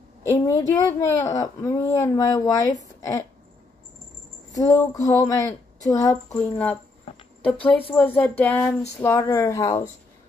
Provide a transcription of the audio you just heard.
Immediately, me and my wife flew home and to help clean up. The place was a damn slaughterhouse.